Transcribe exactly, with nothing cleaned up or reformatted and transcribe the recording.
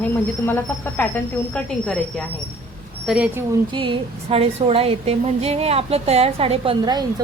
म्हणजे तुम्हाला फक्त पॅटर्न ठेवून कटिंग करायची आहे. तर याची उंची साडे सोळा येते, म्हणजे हे आपलं तयार साडे पंधरा इंच.